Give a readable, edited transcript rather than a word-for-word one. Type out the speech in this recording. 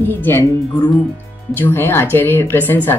ही जैन गुरु जो हैं आचार्य प्रसन्न।